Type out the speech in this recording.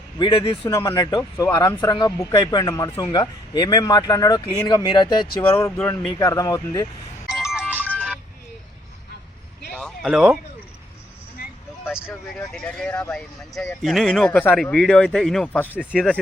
Video తీస్తున్నాం అన్నట్టు. So ఆరాంసరంగా book అయిపోయిండు మనసుగా. ఏమేమి మాట్లాడినాడో క్లీన్గా మీరైతే చివరి వరకు చూడండి, మీకు అర్థమవుతుంది. Hello. First video delete చేయరా బాయ్, మంచిగా. ఇను ఇను ఒకసారి వీడియో అయితే ఇను ఫస్ట్ సీదా.